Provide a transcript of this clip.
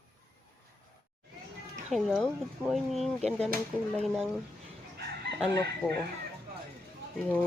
Hello, good morning. Ganda ng kulay ng ano ko. Yung